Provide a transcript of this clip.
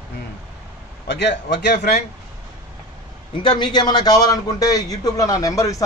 Okay okay friend, ఇంకా మీకేమైనా కావాలనుకుంటే యూట్యూబ్లో నా నెంబర్ ఇస్తాను.